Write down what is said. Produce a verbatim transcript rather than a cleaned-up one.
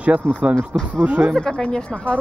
Сейчас мы с вами что слушаем? Музыка, конечно, хорошая.